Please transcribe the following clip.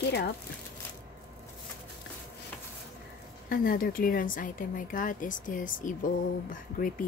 It up. Another clearance item I got is this Evolvh Grippy